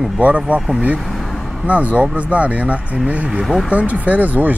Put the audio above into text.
Bora voar comigo nas obras da Arena MRV. Voltando de férias hoje.